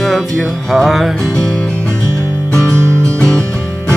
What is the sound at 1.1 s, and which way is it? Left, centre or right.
Music, centre.